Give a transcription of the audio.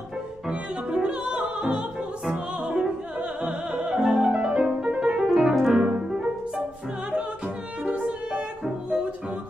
Il la prendra pour son bien. Son frère qui nous écoute.